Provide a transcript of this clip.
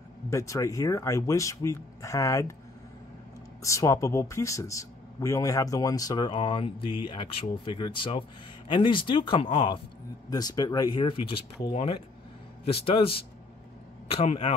Bits right here. I wish we had swappable pieces. We only have the ones that are on the actual figure itself. And these do come off. This bit right here, if you just pull on it, this does come out.